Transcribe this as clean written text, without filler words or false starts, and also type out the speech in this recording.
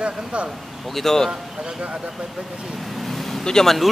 Kental. Oh gitu. Agak-agak ada pahit-pahitnya sih. Itu zaman dulu.